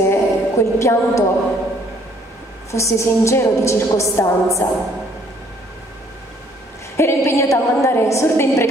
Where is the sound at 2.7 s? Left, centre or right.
Left.